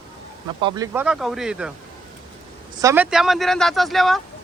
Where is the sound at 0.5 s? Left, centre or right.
Centre.